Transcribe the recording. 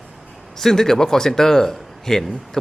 ซึ่งถ้าเกิดว่า call center เห็น